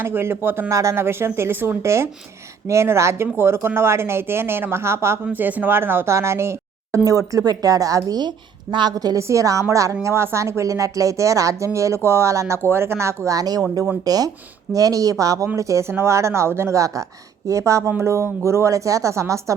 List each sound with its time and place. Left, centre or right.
0.0 s speech: right
0.7 s speech: right
8.7 s a woman's voice: right
9.0 s speech: right